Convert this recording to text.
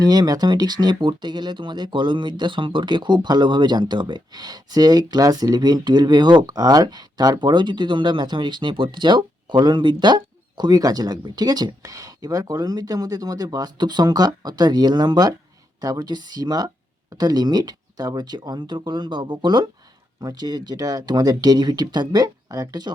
নিয়ে ম্যাথামেটিক্স নিয়ে পড়তে গেলে তোমাদের কলনবিদ্যা সম্পর্কে খুব ভালোভাবে জানতে হবে, সে ক্লাস 11-12-এ হোক আর তারপরেও যদি তোমরা ম্যাথামেটিক্স নিয়ে পড়তে চাও, কলনবিদ্যা খুবই কাজে লাগবে, ঠিক আছে। এবার কলনবিদ্যার মধ্যে তোমাদের বাস্তব সংখ্যা অর্থাৎ রিয়েল নাম্বার, তারপর হচ্ছে সীমা অর্থাৎ লিমিট, তারপর হচ্ছে অন্তর্কলন বা অবকলন হচ্ছে যেটা তোমাদের ডেরিভেটিভ থাকবে, আর একটা হচ্ছে।